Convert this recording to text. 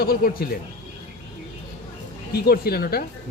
দখল করছিলেন, কি করছিলেন ওটা?